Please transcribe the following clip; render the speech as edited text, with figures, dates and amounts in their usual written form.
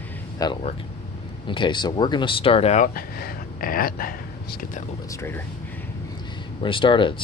That'll work. Okay, so we're going to start out at, let's get that a little bit straighter. We're going to start at